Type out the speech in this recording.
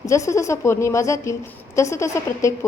जसं जसं पौर्णिमा जातील तसं तसं प्रत्येक.